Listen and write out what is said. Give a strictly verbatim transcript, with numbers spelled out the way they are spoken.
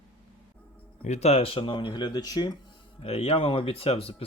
Вітаю, шановні глядачі. Е, Я вам обіцяв записати.